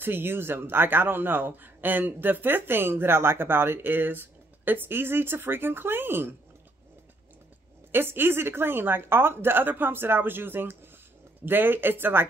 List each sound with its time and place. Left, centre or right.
0.0 s a man's voice: right
7.9 s a man's voice: right